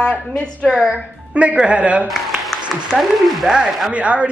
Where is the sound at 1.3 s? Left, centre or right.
Right.